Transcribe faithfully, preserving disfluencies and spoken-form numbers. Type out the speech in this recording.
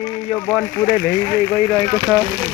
यो वन पुरै भ्याइँदै गइरहेको छ।